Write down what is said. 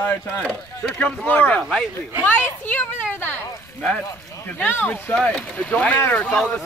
Entire time. Here comes Laura. Lightly. Why is he over there then? Matt, because they switched sides. It don't matter. It's all the